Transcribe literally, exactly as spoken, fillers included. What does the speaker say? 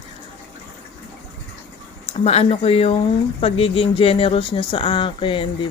Maano ko yung pagiging generous niya sa akin, di.